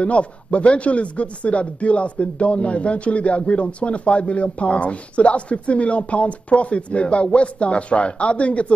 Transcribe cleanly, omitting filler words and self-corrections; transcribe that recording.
Enough. But eventually, it's good to see that the deal has been done now. Eventually, they agreed on £25 million. So that's £15 million profits made by West Ham. That's right. I think it's a